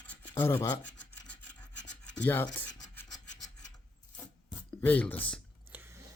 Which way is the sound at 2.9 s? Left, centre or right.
Centre.